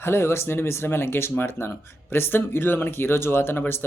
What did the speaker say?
Hello ఎవర్స్, నేను మిశ్రమే లంకేష్ మాట్లాడుతున్నాను. ప్రస్తుతం వీడియోలో మనకి ఈరోజు వాతావరణ పరిస్థితి.